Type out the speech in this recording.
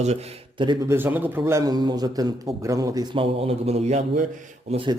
Że te ryby bez żadnego problemu, mimo że ten granulat jest mały, one go będą jadły, one sobie